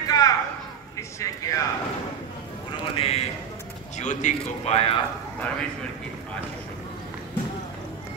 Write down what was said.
का निश्चय किया, उन्होंने ज्योति को पाया, परमेश्वर की आशीष।